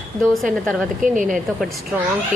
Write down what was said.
దోశ అయిన తర్వాతకి నేనైతే ఒకటి స్ట్రాంగ్ టీ.